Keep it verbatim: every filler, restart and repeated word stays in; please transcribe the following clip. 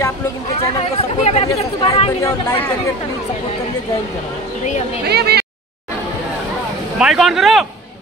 आप लोग इनके चैनल को सपोर्ट करिए, सब्सक्राइब करिए और लाइक करिए, प्लीज सपोर्ट करिए। जय हिंद। भैया भैया माइक ऑन करो।